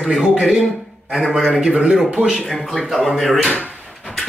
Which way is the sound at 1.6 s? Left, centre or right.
Right.